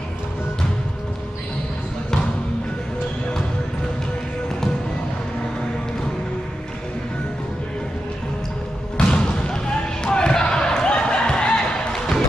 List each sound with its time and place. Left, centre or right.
8.9 s basketball bounce: left